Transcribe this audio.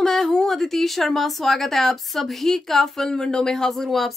मैं हूं अदिति शर्मा, स्वागत है आप सभी का फिल्म विंडो में। हाजिर हूं आप।